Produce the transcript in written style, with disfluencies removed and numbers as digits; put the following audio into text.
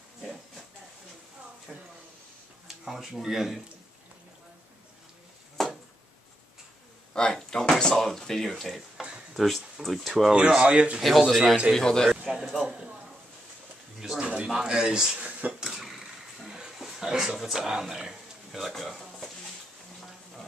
Yeah. How much more do you need? All right, don't waste all the videotape. There's like 2 hours. You know, all you have to do is Hey, hold this, Ryan. Can you hold that? Got develop it. You can just delete it. Yeah, you just All right, so if it's on there, here, let go.